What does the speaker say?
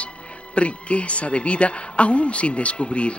Riqueza de vida aún sin descubrir.